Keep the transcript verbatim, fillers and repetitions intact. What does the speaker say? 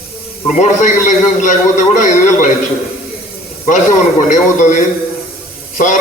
ఇప్పుడు motor cycle licence లేకపోతే కూడా ఐదు వేలు రాయొచ్చు. రాసామనుకోండి, ఏమవుతుంది సార్?